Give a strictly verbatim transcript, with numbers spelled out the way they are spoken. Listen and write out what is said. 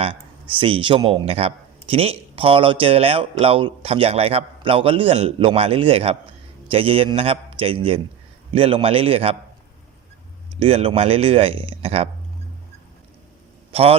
สี่ ชั่วโมงนะครับ ทีนี้พอเราเจอแล้วเราทำอย่างไรครับ เราก็เลื่อนลงมาเรื่อยๆครับใจเย็นๆนะครับใจเย็นๆเลื่อนลงมาเรื่อยๆครับ เลื่อนลงมาเรื่อยๆนะครับ พอ